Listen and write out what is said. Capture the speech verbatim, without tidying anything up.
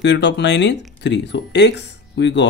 Square root of nine is three. So x we got.